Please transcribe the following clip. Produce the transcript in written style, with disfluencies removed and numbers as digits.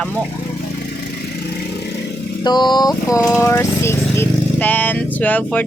Amo. 2, 4, 6, 8, 10, 12, 14.